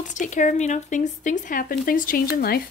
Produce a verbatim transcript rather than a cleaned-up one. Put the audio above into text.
To take care of them, you know, things, things happen, things change in life.